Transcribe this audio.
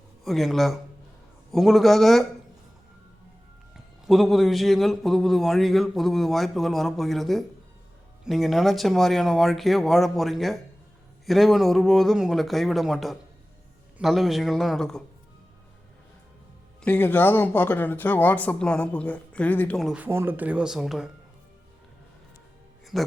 ஓகேங்களா? உங்களுக்காக புது புது விஷயங்கள், புது புது வழிகள், புது புது வாய்ப்புகள் வரப்போகிறது. நீங்கள் நினச்ச மாதிரியான வாழ்க்கையை வாழ போகிறீங்க. இறைவன் ஒருபோதும் உங்களை கைவிட மாட்டார். நல்ல விஷயங்கள் தான் நடக்கும். நீங்கள் ஜாதகம் பார்க்க நினச்சா வாட்ஸ்அப்பில் அனுப்புங்க. எழுதிட்டு உங்களுக்கு ஃபோனில் தெளிவாக சொல்கிறேன். இந்த